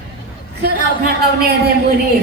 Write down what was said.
คือเอาคักเอาแน่แท้มือนี่